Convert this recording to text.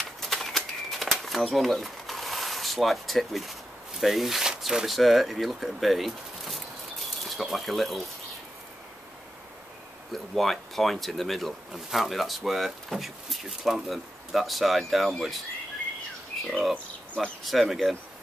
Now there's one little slight tip with beans. So they say if you look at a bean, it's got like a little white point in the middle, and apparently that's where you should plant them, that side downwards. So like same again.